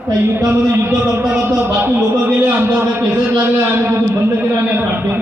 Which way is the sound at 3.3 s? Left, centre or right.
Right.